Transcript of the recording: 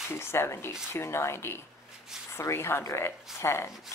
270, 290, 300, 10,